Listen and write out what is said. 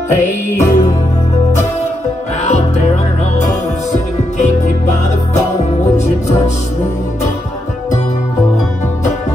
Hey you, out there on your own, sitting naked by the phone, would you touch me?